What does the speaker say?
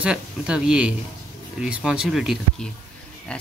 मतलब ये रिस्पॉन्सिबिलिटी रखी है।